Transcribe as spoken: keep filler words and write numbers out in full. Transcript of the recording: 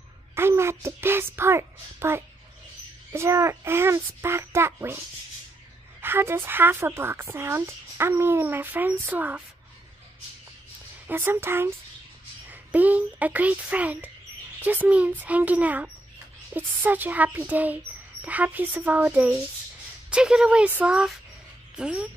I'm at the best part, but there are ants back that way. How does half a block sound? I'm meeting my friend Sloth. And sometimes being a great friend just means hanging out. It's such a happy day, the happiest of all days. Take it away, Sloth.